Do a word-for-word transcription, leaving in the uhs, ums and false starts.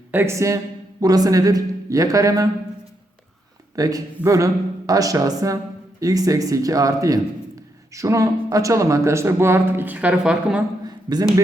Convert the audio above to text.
Eksi burası nedir? Y kare mi? Peki bölü aşağısı x eksi iki artı y. Şunu açalım arkadaşlar. Bu artık iki kare farkı mı? Bizim